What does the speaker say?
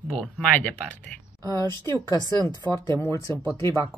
Bun, mai departe. Știu că sunt foarte mulți împotriva.